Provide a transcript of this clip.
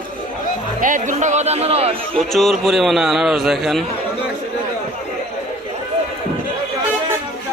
প্রচুর পরিমাণে আনারস দেখেন।